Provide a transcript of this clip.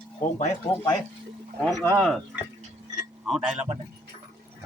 โค้งไป โค้งไป โค้ง เออ เอาได้แล้วบัดนี้